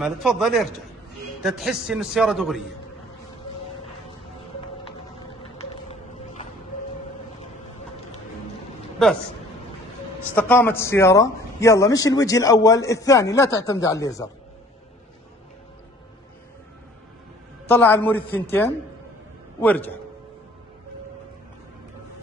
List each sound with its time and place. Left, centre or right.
0.0 s a man's voice: centre
5.4 s a sound: left
10.3 s a man's voice: centre
17.6 s a man's voice: centre